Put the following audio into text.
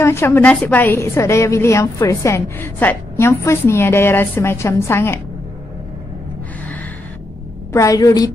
Macam bernasib baik sebab Daya pilih yang first kan. Sebab yang first ni yang Daya rasa macam sangat priority.